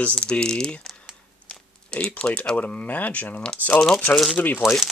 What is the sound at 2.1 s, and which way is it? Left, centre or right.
Speech, centre.